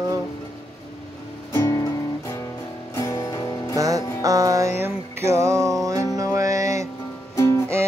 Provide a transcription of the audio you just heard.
That I am going away.